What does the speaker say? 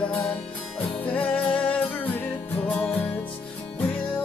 Our favorite parts. We'll